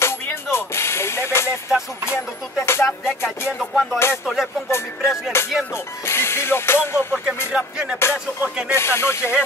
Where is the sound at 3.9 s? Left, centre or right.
Left.